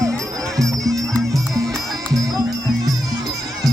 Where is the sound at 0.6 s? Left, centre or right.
Centre.